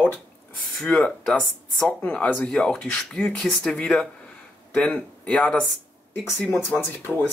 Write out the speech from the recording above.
Für das Zocken, also hier auch die Spielkiste wieder, denn ja, das X27 Pro ist